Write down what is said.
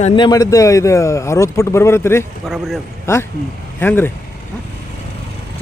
ಅನ್ಯಾಯ ಮಾಡಿದ್ದ ಇದು 60 ಫುಟ್ ಬರಬರತ್ತೆ ರೀ? ಬರೋಬ್ಬರಿ ಅದು. ಹಾಂ, ಹೆಂಗೆ ರೀ?